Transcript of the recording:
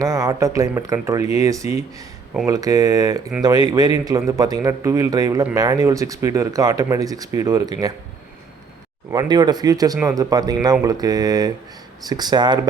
Auto climate control AC. உங்களுக்கு இந்த வேரியண்ட்டில் வந்து பார்த்தீங்கன்னா டூ வீல் டிரைவில் மேனுவல் 6 ஸ்பீடும் இருக்குது, ஆட்டோமேட்டிக் 6 ஸ்பீடும் இருக்குங்க. வண்டியோட ஃபியூச்சர்ஸ்னு வந்து பார்த்தீங்கன்னா உங்களுக்கு 6 ஏர்.